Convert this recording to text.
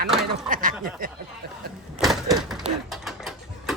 หน่อย